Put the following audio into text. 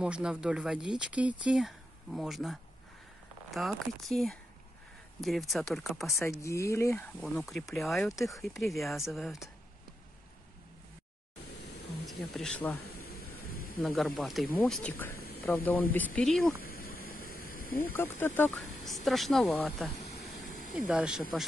Можно вдоль водички идти, можно так идти. Деревца только посадили, вон укрепляют их и привязывают. Вот я пришла на горбатый мостик. Правда, он без перил. И как-то так страшновато. И дальше пошла.